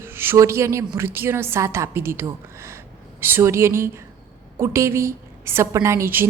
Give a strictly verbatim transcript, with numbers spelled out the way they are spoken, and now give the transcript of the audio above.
શૌર્યને મૃત્યુનો સાથ આપી દીધો. શૌર્યની કુટેવી સપનાની.